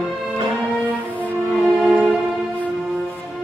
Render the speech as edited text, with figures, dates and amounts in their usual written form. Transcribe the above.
(no speech)